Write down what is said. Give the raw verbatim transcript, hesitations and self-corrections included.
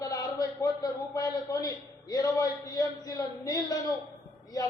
అరవై కోట్ల రూపాయలతోని ఇరవై టీఎంసీల నీళ్లను.